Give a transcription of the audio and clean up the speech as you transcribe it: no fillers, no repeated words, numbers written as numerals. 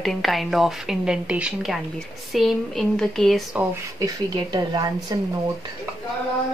Kind of indentation can be same in the case of if we get a ransom note.